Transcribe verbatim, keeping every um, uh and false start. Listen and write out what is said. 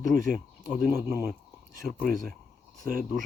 Друзі, один одному сюрпризи. Це дуже.